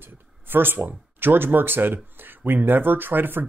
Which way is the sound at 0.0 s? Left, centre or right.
Right.